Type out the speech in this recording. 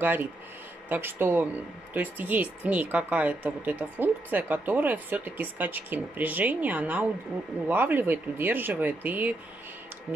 Горит. Так что, то есть есть в ней какая-то вот эта функция, которая все-таки скачки напряжения она улавливает, удерживает и не